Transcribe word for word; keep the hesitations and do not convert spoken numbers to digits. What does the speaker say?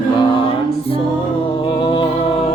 ล้านสอง